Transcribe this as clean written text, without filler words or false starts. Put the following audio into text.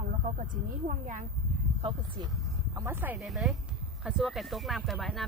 แล้วเขาก็สิมีห่วงยาง เขาก็สิเอามาใส่ได้เลย คันสิว่าไก่ตกน้ำไก่ว่ายน้ำ